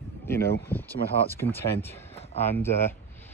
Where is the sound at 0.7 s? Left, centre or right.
Centre.